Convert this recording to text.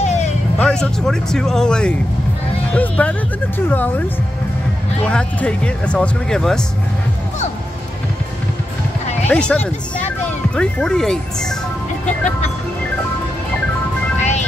All right, so 22.08. It was better than the $2. We'll have to take it. That's all it's going to give us. Cool. All right, Hey, sevens. 348. All right.